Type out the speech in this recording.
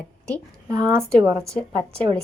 വറ്റി ലാസ്റ്റ് കുറച്ച് പച്ച.